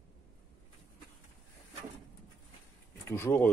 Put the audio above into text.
Et toujours